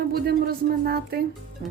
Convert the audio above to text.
Будемо розминати.